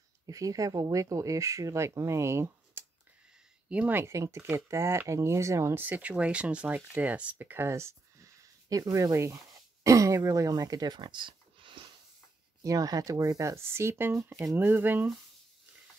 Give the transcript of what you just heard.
If you have a wiggle issue like me, you might think to get that and use it on situations like this, because it really will make a difference. You don't have to worry about seeping and moving.